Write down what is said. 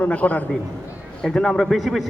করার দিন। এর জন্য আমরা বেশি বেশি।